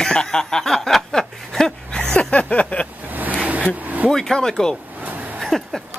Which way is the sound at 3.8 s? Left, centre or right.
Right.